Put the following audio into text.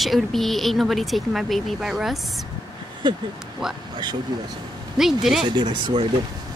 It would be Ain't Nobody Taking My Baby by Russ. What? I showed you that song. No, you didn't. Yes, I did. I swear I did.